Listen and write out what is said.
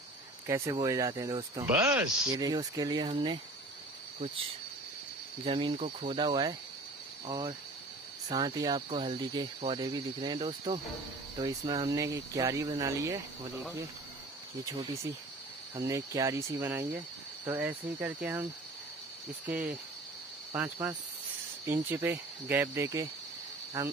कैसे बोए जाते हैं दोस्तों। बस ये देखिए, उसके लिए हमने कुछ ज़मीन को खोदा हुआ है और साथ ही आपको हल्दी के पौधे भी दिख रहे हैं दोस्तों। तो इसमें हमने एक क्यारी बना ली है, वो देखिए ये छोटी सी हमने एक क्यारी सी बनाई है। तो ऐसे ही करके हम इसके 5-5 इंच पे गैप देके हम।